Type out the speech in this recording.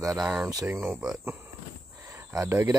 That iron signal, but I dug it.